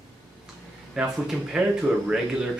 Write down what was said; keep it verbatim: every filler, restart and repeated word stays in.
Now, if we compare to a regular